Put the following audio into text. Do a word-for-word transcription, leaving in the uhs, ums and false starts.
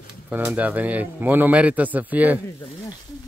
Până unde a venit. Mă, nu merită să fie.